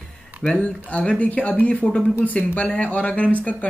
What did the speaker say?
अगर देखिए अभी ये फोटो बिल्कुल सिंपल है और अगर हम इसका